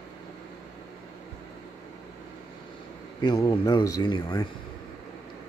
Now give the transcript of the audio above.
Being a little nosy anyway.